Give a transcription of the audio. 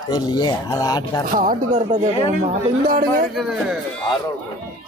தெரியலையே, அது ஆட்டுக்காரர். ஆட்டுக்காரர்கிட்ட கேட்கணுமா? அப்போ இந்த ஆடுங்க?